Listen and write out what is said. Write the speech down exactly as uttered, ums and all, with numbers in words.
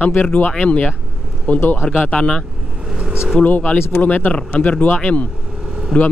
Hampir dua M ya untuk harga tanah sepuluh kali sepuluh meter, hampir dua M, dua.